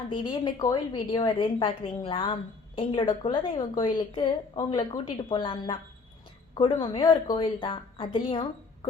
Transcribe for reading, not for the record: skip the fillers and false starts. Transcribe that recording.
திடீர்னு கோயில் வீடியோ வருதுன்னு பார்க்குறீங்களா? எங்களோட குலதெய்வம் கோயிலுக்கு உங்களை கூட்டிகிட்டு போகலாம் தான். குடும்பமே ஒரு கோயில் தான். அதுலேயும்.